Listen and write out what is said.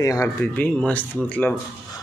यहाँ पे भी मस्त मतलब।